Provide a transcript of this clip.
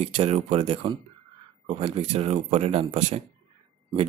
পিকচারের উপরে দেখুন, প্রোফাইল পিকচারের উপরে ডান পাশে।